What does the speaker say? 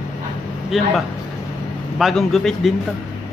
Yan ba? Bagong gupit din to.